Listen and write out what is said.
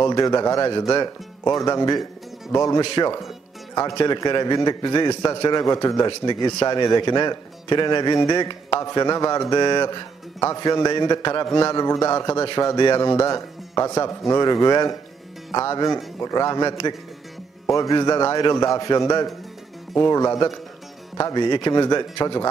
Olduğu da garajıydı. Oradan bir dolmuş yok. Arçeliklere bindik, bizi istasyona götürdüler şimdi İhsaniye'dekine. Trene bindik, Afyon'a vardık. Afyon'da indik, Karapınarlı burada arkadaş vardı yanımda. Kasap Nuri Güven. Abim rahmetlik, o bizden ayrıldı Afyon'da, uğurladık. Tabii ikimiz de çocuk.